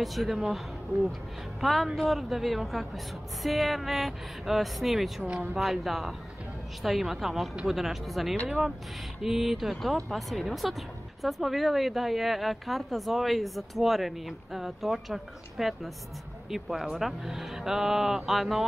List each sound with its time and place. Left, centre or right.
0.0 s speech: centre
1.6 s speech: centre
5.2 s speech: right
5.6 s speech: centre